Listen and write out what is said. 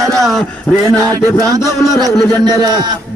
రేనాటి ప్రాంతంలో రైలు జెండరా.